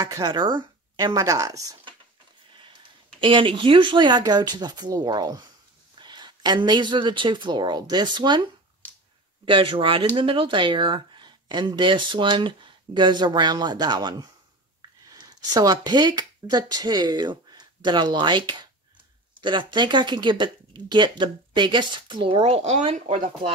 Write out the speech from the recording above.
Cutter and my dies. And usually I go to the floral. And these are the two floral. This one goes right in the middle there. And this one goes around like that one. So I pick the two that I like, that I think I can get the biggest floral on, or the flower.